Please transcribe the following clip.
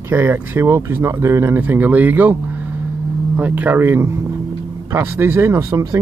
KXQ, hope he's not doing anything illegal, like carrying pasties in or something.